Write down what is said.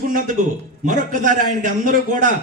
ఉన్నందుకు మరొక్కసారి ఆయనకి అందరూ కూడా.